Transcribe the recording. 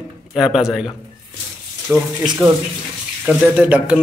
यहाँ पे आ जाएगा। तो इसको कर देते ढक्कन।